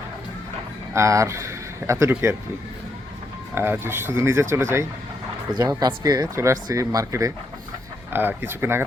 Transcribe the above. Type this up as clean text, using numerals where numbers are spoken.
আর এতটুকু আর কি, শুধু নিজে চলে যাই। তো যাই হোক, আজকে চলে আসছি মার্কেটে কিছু কেনাকাটা।